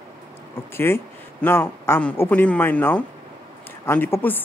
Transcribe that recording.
Okay, now I'm opening mine now, and the purpose